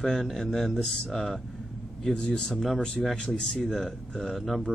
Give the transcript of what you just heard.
And then this gives you some numbers, so you actually see the number.